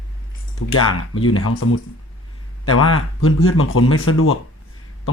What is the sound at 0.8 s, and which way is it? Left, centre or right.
Speech, left.